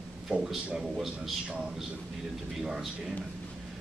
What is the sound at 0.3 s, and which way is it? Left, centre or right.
Speech, right.